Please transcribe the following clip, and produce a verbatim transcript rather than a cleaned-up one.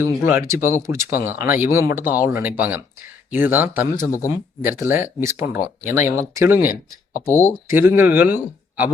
இவங்களுக்குள்ள அடிச்சுப்பாங்க, பிடிச்சிப்பாங்க. ஆனால் இவங்க மட்டும் தான் ஆகணும்னு நினைப்பாங்க. இதுதான் தமிழ் சமூகம் இந்த இடத்துல மிஸ் பண்ணுறோம். ஏன்னா இவங்களாம் தெலுங்கு. அப்போது தெலுங்கர்கள்.